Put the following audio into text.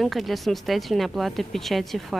Для самостоятельной оплаты печати.